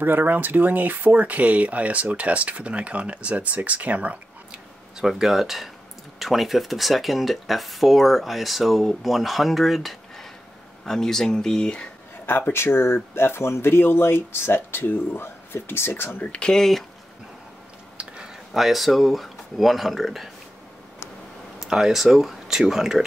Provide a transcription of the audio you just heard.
Got around to doing a 4K ISO test for the Nikon Z6 camera. So I've got 25th of a second, f4, ISO 100. I'm using the Aputure F1 video light set to 5600K, ISO 100, ISO 200.